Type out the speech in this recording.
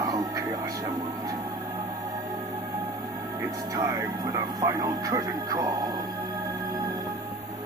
Now, Chaos Emerald. It's time for the final curtain call.